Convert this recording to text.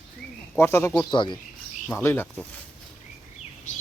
কর্তা তো করতো আগে, ভালোই লাগতো।